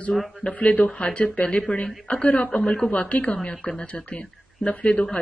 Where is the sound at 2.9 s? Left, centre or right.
Left.